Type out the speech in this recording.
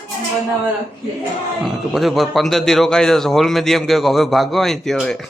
બનાવવા રાખીએ. હા, તો પછી 15 દી રોકાઈ જશે. હોલમાં દી એમ કહે કે હવે ભાગો અહીંથી હવે.